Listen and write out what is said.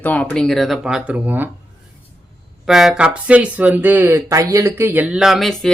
அப்படிங்கிறத பார்த்துருவோம். இப்போ கப் சைஸ் வந்து தையலுக்கு எல்லாமே.